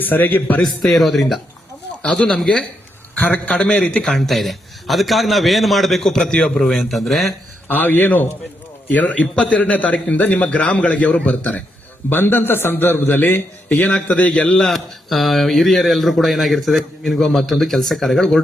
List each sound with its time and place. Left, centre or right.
0.0 s a man's voice: left
0.6 s speech: centre
2.0 s speech: centre
3.2 s a man's voice: left
4.1 s speech: centre
7.7 s a man's voice: left
9.2 s speech: centre
9.5 s a man's voice: left
12.0 s a man's voice: left
13.7 s a man's voice: left
14.7 s speech: centre